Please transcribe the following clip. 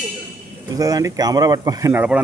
చూసారండి, కెమెరా పట్టుకొని నడపడానికి.